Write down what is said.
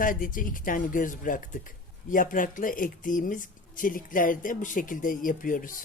Sadece iki tane göz bıraktık. Yapraklı ektiğimiz çeliklerde bu şekilde yapıyoruz.